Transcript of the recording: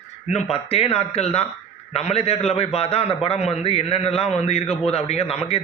இன்னும் 10 நாட்கள் தான். நம்மளே தேட்டரில் போய் பார்த்தா அந்த படம் வந்து என்னென்னலாம் வந்து இருக்க போகுது அப்படிங்கிறது நமக்கே.